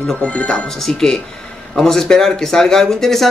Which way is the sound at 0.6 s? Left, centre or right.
Centre.